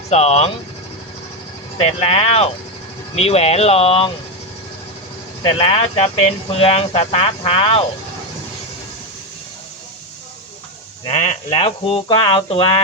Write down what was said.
2เสร็จแล้ว มีแหวนรอง เสร็จแล้วจะเป็นเฟืองสตาร์ทเท้า นะแล้วครูก็เอาตัว